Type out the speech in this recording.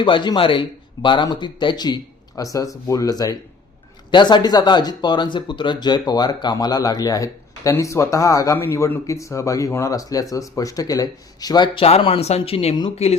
बाजी मारेल बारामतीत त्याची, असंच बोललं जाईल. त्यासाठीच आता अजित पवारांचे पुत्र जय पवार कामाला लागले आहेत. त्यांनी स्वतः आगामी निवडणुकीत सहभागी होणार असल्याचं स्पष्ट केलंय. शिवाय चार माणसांची नेमणूक केली.